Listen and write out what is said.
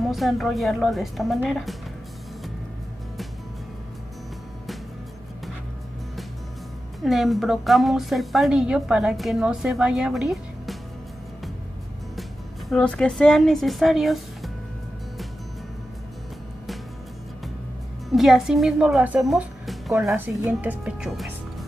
Vamos a enrollarlo de esta manera. Le embrocamos el palillo para que no se vaya a abrir. Los que sean necesarios. Y así mismo lo hacemos con las siguientes pechugas.